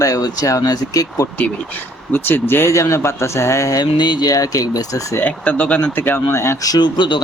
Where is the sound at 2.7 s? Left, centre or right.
Left.